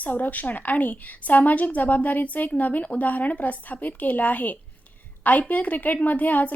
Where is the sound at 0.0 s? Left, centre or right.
Left.